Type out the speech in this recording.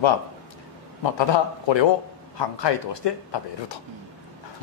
は、まあ、ただこれを半解凍して食べると。